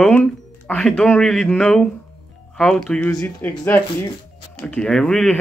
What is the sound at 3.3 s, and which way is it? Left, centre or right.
Speech, left.